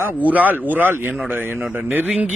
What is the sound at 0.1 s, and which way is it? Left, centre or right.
Speech, right.